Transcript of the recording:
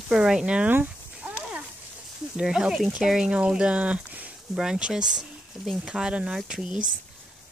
For right now, they're helping carrying all the branches that have been cut on our trees.